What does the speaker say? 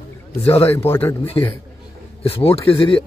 ज़्यादा इम्पोर्टेंट नहीं है। इस वोट के ज़रिए।